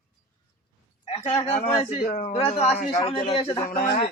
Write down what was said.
একা একা করেছি, তোরা তো আসিস, সামনে দিয়ে এসে ধাক্কা মারলি।